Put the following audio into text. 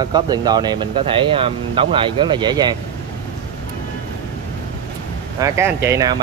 Cốp đựng đồ này mình có thể đóng lại rất là dễ dàng. Các anh chị nào mà.